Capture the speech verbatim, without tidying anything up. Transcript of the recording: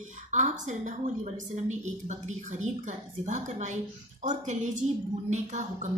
आप सल्लल्लाहु अलैहि वसल्लम ने एक बकरी खरीद कर ज़िबह करवाई और कलेजी भूनने का हुक्म।